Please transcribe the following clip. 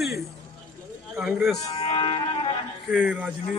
कांग्रेस के राजनीति।